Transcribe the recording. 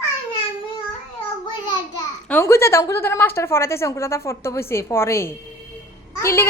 অঙ্কুর দাদা, অঙ্কুর দাদা মাস্টার পড়াইতেছে, অঙ্কুর দাদা পড়তে বইছে পরে। কি লিগে?